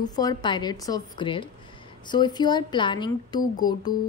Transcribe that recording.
For Pirates of Grill. So if you are planning to go to